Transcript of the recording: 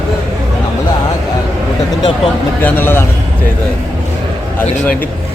നമ്മൾ ആ കൂട്ടത്തിന്റെ ഒപ്പം നിൽക്കുക എന്നുള്ളതാണ് ചെയ്തത്. അതിനുവേണ്ടി.